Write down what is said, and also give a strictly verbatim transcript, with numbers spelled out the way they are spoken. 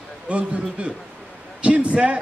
Öldürüldü. Kimse.